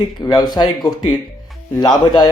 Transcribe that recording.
व्यावसायिक गोष्टीत लाभदायक.